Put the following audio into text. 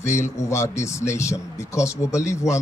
Prevail over this nation, because we believe one.